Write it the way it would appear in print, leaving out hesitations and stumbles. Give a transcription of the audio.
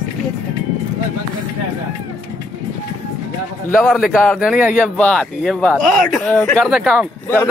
Lover निकाल देनी है, ये बात, ये बात। कर दे काम, कर दे।